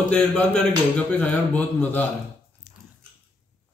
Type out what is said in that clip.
बहुत देर बाद मैंने गोलगप्पे खाए और बहुत मजा आ रहा है।